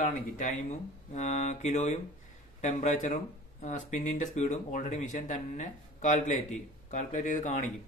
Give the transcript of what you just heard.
കാണിക്കും. ടൈമും കിലോയും ടെമ്പറേച്ചറും സ്പിന്നിന്റെ സ്പീഡും ഓൾറെഡി മെഷീൻ തന്നെ കാൽക്കുലേറ്റ് ചെയ്ത് കാണിക്കും.